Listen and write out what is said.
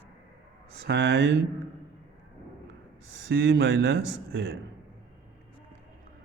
Sine C minus A.